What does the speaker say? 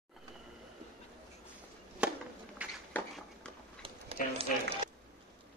10-7.